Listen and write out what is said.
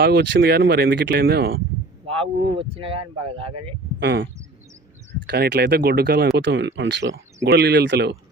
బాగా వచ్చింది కానీ మరి ఎందుకు ఇట్లా అయిందేమో. బాగు వచ్చినా కానీ బాగా తాగలే. కానీ ఇట్లయితే గొడ్డు కాలం అయిపోతాం మనుషులు, గొడ్డ నీళ్ళు వెళ్తలేవు.